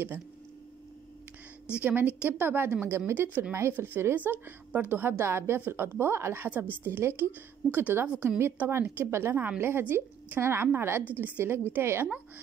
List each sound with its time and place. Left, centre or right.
1.8 s a woman's voice: right